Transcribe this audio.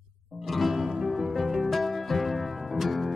(no speech)